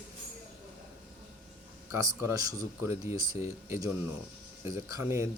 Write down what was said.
কাজ করার সুযোগ করে দিয়েছে এজন্য। যেখানে।